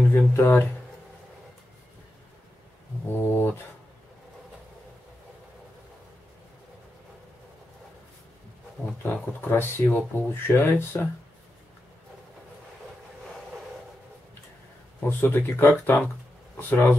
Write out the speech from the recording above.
Инвентарь. Вот. Вот так вот красиво получается. Вот все-таки как танк сразу.